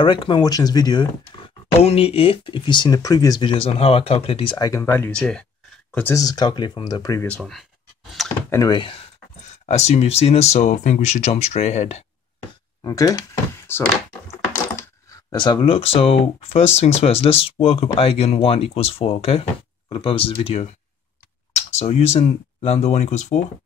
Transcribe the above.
I recommend watching this video only if you've seen the previous videos on how I calculate these eigenvalues here, because this is calculated from the previous one. Anyway, I assume you've seen this, so I think we should jump straight ahead. Okay, so let's have a look. So first things first, let's work with eigen 1 equals 4, okay, for the purpose of this video. So using lambda 1 equals 4,